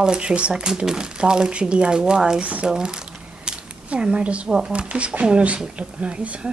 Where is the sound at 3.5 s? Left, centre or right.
Centre.